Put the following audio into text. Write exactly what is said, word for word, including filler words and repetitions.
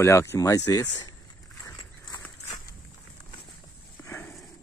Olhar aqui mais esse.